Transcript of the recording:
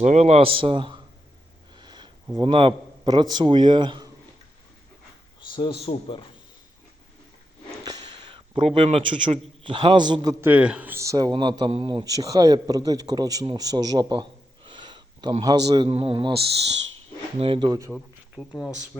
Завелася. Вона працює. Все супер. Пробуємо чуть-чуть газу дати. Все, вона там, ну, чихає, пердить, коротше, ну все, жопа. Там гази, ну, у нас не йдуть. От тут у нас.